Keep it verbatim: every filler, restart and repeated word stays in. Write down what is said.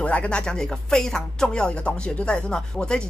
我来跟大家讲解一个非常重要的一个东西，就在于说呢，我这一集。